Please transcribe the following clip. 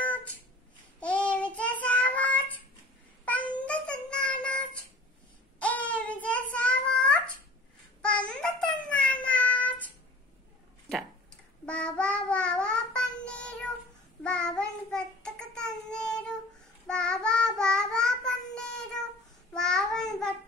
ఏమి చేసావో పండు తిన్నాను, ఏమి చేసావో పండు తిన్నాను. బాబా బాబా పన్నీరు బాబాని పట్టుకు తన్నీరు, బాబా బాబా పన్నీరు బాబాని.